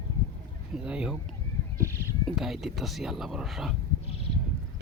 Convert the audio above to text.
যাই হোক, গাই দিতেছি, আল্লাহ ভরসা।